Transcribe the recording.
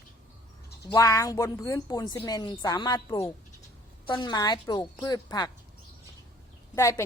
วางบนพื้นปูนซีเมนต์สามารถปลูก ต้นไม้ปลูกพืชผัก ได้เป็น